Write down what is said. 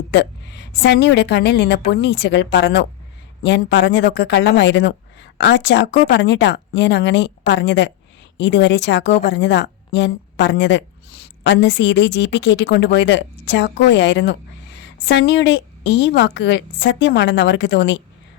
സണ്ണിയുടെ കണ്ണിൽ നിന്ന് പൊന്നീച്ചകൾ പറന്നു. ഞാൻ പറഞ്ഞതൊക്കെ കള്ളമായിരുന്നു. ആ ചാക്കോ പറഞ്ഞിട്ടാ ഞാൻ അങ്ങനെ പറഞ്ഞത്. ഇതുവരെ ചാക്കോ പറഞ്ഞതാ ഞാൻ പറഞ്ഞത്. അന്ന് സീതയെ ജീപ്പിൽ കയറ്റിക്കൊണ്ടുപോയത് ചാക്കോയായിരുന്നു. സണ്ണിയുടെ ഈ വാക്കുകൾ സത്യമാണെന്ന് അവർക്ക് തോന്നി.